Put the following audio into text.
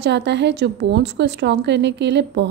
जाता है, जो बोन्स को स्ट्रॉन्ग करने के लिए बहुत।